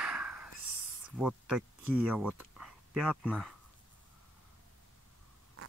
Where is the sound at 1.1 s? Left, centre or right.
Centre.